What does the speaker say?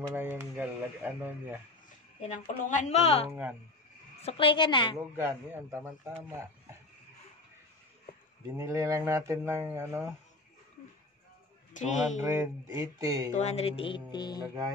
Mo na yung ano niya. Yan ang kulungan mo. Kulungan. Suklay ka na. Tulugan. Yan, tama-tama. Binili lang natin ng ano, 280. 280. Lagay.